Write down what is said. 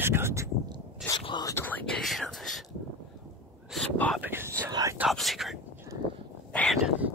Disclose the location of this spot because it's high top secret. And